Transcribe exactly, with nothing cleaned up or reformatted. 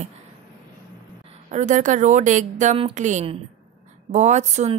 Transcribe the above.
और उधर का रोड एकदम क्लीन, बहुत सुंदर।